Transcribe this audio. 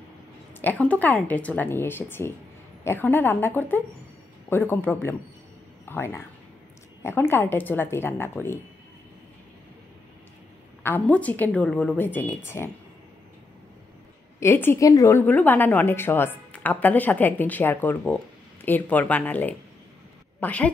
এখন তো কারেন্টের চুলা নিয়ে এসেছি, এখন আর রান্না করতে ওইরকম প্রবলেম হয় না, এখন কারেন্টের চুলাতেই রান্না করি। আম্মু চিকেন রোলগুলো ভেজে নিচ্ছে। এই চিকেন রোলগুলো বানানো অনেক সহজ, আপনাদের সাথে একদিন শেয়ার করব এরপর বানালে। বাসায়।